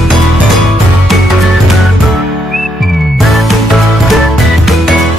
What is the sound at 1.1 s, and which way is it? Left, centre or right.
Music, centre.